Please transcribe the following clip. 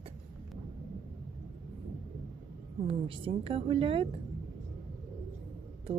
Мусенька гуляет.